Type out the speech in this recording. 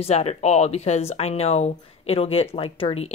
That at all because I know it'll get like dirty.